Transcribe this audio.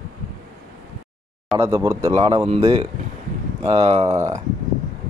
லாடத்தை பொறுத்து லாடம் வந்து.